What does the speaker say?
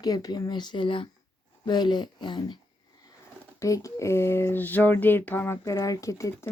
Yapayım mesela. Böyle yani. Pek zor değil, parmakları hareket ettim.